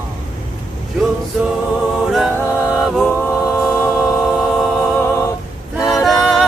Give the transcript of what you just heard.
夜空をただ。